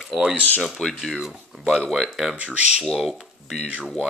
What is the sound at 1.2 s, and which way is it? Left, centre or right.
Speech, centre.